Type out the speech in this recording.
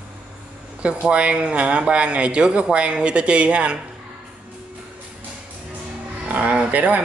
Cái khoan hả? 3 ngày trước cái khoan Hitachi hả anh? À, cái đó em.